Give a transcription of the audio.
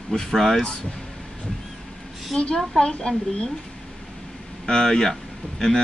With fries. Medium fries and drink? Yeah. And then.